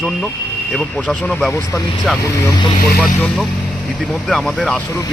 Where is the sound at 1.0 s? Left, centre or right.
Left.